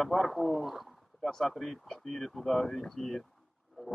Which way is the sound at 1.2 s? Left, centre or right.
Centre.